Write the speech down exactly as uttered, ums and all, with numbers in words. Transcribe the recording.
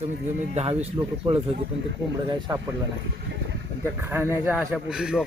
कमीत कमी दहा वीस लोक पळत होते, पण ते कोंबडं काही सापडलं नाही. पण त्या खाण्याच्या आशापोटी लोक.